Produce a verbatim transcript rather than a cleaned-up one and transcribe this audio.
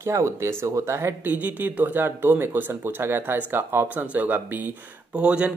क्या उद्देश्य होता है? टीजीटी दो हज़ार दो में क्वेश्चन पूछा गया था। इसका ऑप्शन से होगा बी, भोजन।